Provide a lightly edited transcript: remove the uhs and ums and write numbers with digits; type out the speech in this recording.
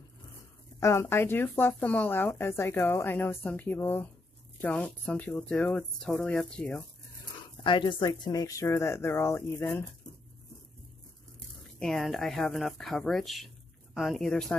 I do fluff them all out as I go. I know some people don't, some people do. It's totally up to you. I just like to make sure that they're all even and I have enough coverage on either side.